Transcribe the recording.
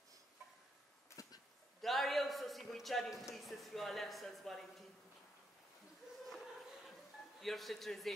Dar eu să si voi cea dintâi să-ți fiu aleasă, Valentin. El se trezește.